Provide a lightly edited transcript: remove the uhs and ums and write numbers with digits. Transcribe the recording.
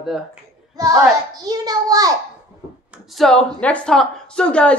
All right. You know what? So, next time. So, guys.